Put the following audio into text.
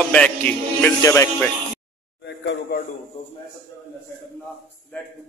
Back की, मिलते हैं बैक पे। बैक का रिकॉर्ड हूँ तो मैं सबसे पहले सेट अपना लेग।